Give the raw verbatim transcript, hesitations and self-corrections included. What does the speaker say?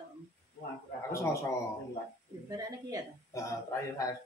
Wah, aku songo-songo. Barane ki ya ta? Heeh, terakhir saya.